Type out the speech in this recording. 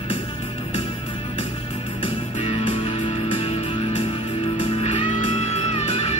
(no speech)